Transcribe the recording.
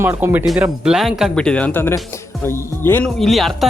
ಮಾಡ್ಕೊಂಡ್ಬಿಟ್ಟಿದ್ದೀರಾ, blank ಆಗಿಬಿಟ್ಟಿದ್ದೀರಾ ಅಂತಂದರೆ ಏನು ಇಲ್ಲಿ ಅರ್ಥ.